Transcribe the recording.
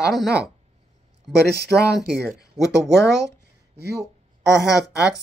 I don't know. But it's strong here. With the World, you have access.